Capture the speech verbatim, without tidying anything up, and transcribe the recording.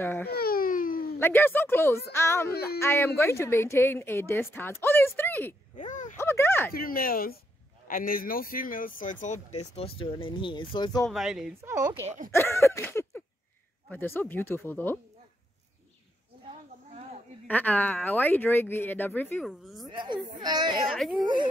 Like, they're so close. Um, I am going to maintain a distance. Oh, there's three. Yeah. Oh my god. Three males. And there's no females, so it's all testosterone in here. So it's all violence. Oh, okay. But they're so beautiful though. Uh-uh. Why are you drawing me in? I refuse.